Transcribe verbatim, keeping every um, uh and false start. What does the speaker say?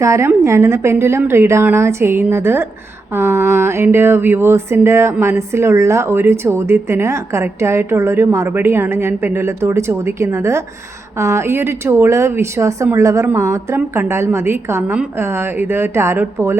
നമസ്കാരം. ഞാനിന്ന് പെൻഡുലം റീഡാണ് ചെയ്യുന്നത്. എന്റെ വ്യൂവേഴ്സിന്റെ മനസ്സിലുള്ള ഒരു ചോദ്യത്തിന് കറക്റ്റായിട്ടുള്ളൊരു മറുപടിയാണ് ഞാൻ പെൻഡുലത്തോട് ചോദിക്കുന്നത്. ഈ ഒരു ടൂള് വിശ്വാസമുള്ളവർ മാത്രം കണ്ടാൽ മതി. കാരണം ഇത് ടാരോട്ട് പോലെ.